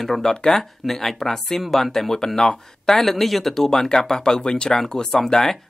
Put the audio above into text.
រន្ធដោតកាសនិងអាចប្រើ SIM បានតែមួយប៉ុណ្ណោះ។ តែលើកនេះយើងទទួលបានការប៉ះប៉ូវវិញច្រើនគួរសមដែរ។